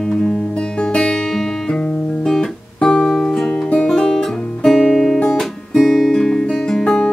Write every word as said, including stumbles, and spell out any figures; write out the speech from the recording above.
(no speech)